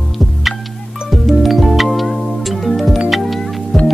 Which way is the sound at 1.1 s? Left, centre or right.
Centre.